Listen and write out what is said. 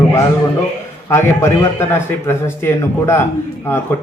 ಪಾಲ್ಗೊಂಡು ಹಾಗೆ ಪರಿವರ್ತನಾ ಶ್ರೀ ಪ್ರಶಸ್ತಿಯನ್ನು ಕೂಡ.